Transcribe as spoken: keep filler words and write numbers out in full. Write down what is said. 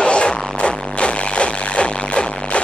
(no speech)